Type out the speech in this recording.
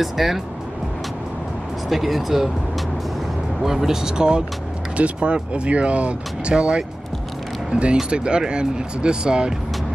This end, stick it into whatever this is called, this part of your tail light, and then you stick the other end into this side.